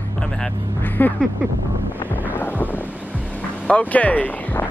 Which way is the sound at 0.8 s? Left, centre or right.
Left.